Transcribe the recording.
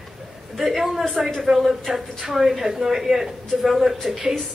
The illness I developed at the time had not yet developed a case.